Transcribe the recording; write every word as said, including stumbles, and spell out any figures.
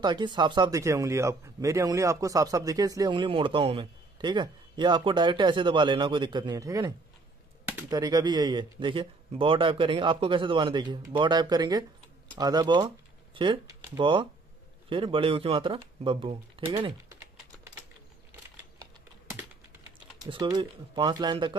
ताकि साफ साफ दिखे उंगली, आप मेरी उंगली आपको साफ साफ दिखे इसलिए उंगली मोड़ता हूँ मैं, ठीक है। ये आपको डायरेक्ट ऐसे दबा लेना, कोई दिक्कत नहीं है, ठीक है। नहीं तरीका भी यही है। देखिए बॉ टाइप करेंगे, आपको कैसे दबाना देखिए, बॉ टाइप करेंगे, आधा बॉ, फिर बॉ, फिर बड़े ऊ की मात्रा बब्बू, ठीक है। नहीं इसको भी पांच लाइन तक का।